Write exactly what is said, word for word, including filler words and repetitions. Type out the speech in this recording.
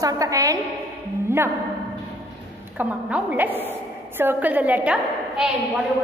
Sound for N? N. Come on, now let's circle the letter N. What are you